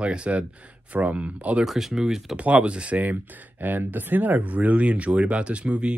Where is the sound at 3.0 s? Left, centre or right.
Right.